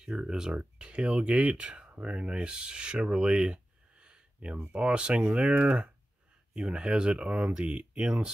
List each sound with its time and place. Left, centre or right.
0.0 s speech: centre
6.5 s speech: centre